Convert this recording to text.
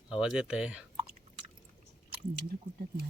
आवाज येत आहे. कुठं.